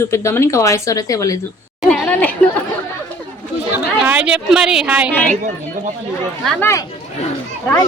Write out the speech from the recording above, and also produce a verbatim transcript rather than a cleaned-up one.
చూపిద్దామని ఇంకా voice over అయితే ఇవ్వలేదు. హాయ్ చెప్పు మరి, హాయ్ హాయ్.